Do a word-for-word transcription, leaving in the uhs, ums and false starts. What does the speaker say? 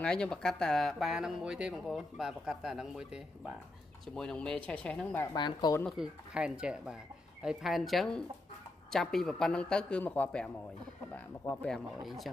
ថ្ងៃខ្ញុំប្រកាសតែបាហ្នឹងមួយទេបងប្អូនបាទប្រកាសតែហ្នឹងមួយទេបាទជាមួយនឹងមេឆេះឆេះហ្នឹងបាទបានកូនមកគឺផែនចែកបាទហើយផែនអញ្ចឹងចាប់ពីប៉ុណ្្នឹងទៅគឺមកគ្រាប់ប្រាំរយបាទមកគ្រាប់ប្រាំរយអញ្ចឹង។